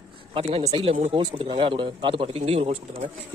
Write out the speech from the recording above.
பார்த்தீங்கன்னா இந்த சைடில் 3 ஹோல்ஸ் கொடுத்துருக்காங்க. அதோட காற்று போகிறதுக்கு இங்கேயும் ஒரு ஹோல்ஸ் கொடுத்துருக்காங்க.